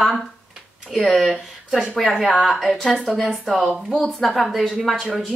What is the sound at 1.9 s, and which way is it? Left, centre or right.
A woman's voice, centre.